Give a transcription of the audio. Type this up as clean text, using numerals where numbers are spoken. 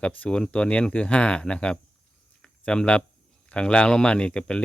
กับ 0 ตัวเน้นคือ 5 นะครับ สำหรับข้างล่างลงมานี่ก็เป็น